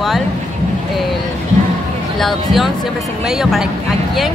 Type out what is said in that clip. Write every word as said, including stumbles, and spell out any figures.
Igual, el, la adopción siempre es un medio para a quien.